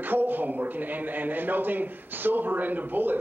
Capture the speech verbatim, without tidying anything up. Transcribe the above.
Cult homework and, and, and, and melting silver into bullets.